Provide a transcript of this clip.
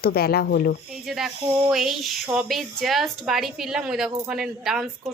বেলা হলো। এই যে দেখো, এই সবে জাস্ট বাড়ি ফিরলাম। ওই দেখো ওখানে ডান্স।